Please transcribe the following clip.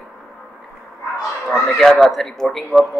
तो हमने क्या कहा था, रिपोर्टिंग वर्ब।